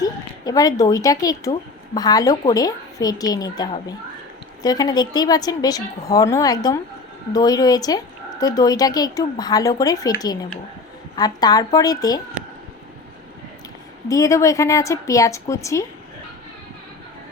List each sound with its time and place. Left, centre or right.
0.0 s a woman's voice: centre
11.2 s a woman's voice: centre
14.1 s a woman's voice: centre